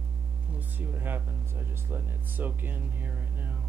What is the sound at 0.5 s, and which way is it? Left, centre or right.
Speech, right.